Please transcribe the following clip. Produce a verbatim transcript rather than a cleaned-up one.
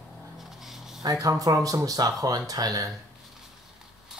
I come from Samut Sakhon, Thailand.